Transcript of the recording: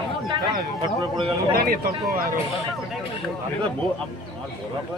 Hot করে পড়ে গেল।